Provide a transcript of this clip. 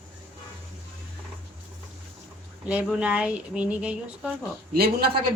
লেবু নাই, vinegar use করব। লেবু না থাকলে।